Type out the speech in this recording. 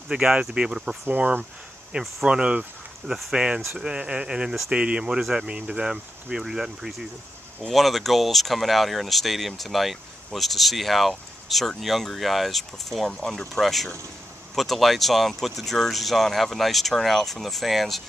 The guys to be able to perform in front of the fans and in the stadium, what does that mean to them to be able to do that in preseason? Well, one of the goals coming out here in the stadium tonight was to see how certain younger guys perform under pressure. Put the lights on, put the jerseys on, have a nice turnout from the fans.